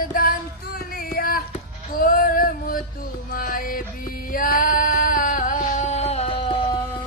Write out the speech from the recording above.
দান তুলিয়া করমু তোমায় বিয়া।